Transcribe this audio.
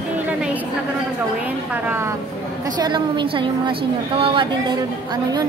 Hindi nila naisip na gano'n ang gawin para kasi alam mo minsan yung mga senior kawawa din dahil ano yun.